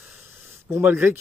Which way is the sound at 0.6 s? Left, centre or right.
Right.